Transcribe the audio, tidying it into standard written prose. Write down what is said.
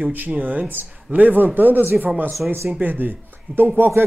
Eu tinha antes, levantando as informações sem perder. Então, qual que é a